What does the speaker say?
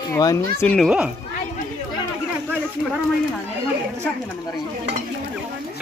अनि सुन्नुभयो?